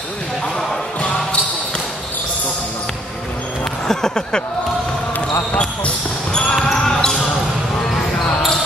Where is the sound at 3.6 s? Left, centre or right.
Centre.